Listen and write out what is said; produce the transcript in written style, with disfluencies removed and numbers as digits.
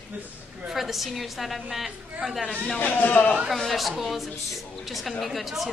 For the seniors that I've met or that I've known from other schools, it's just going to be good to see.